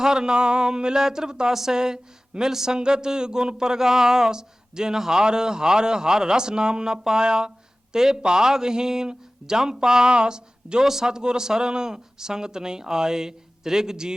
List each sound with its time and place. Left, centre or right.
0.0 s speech: centre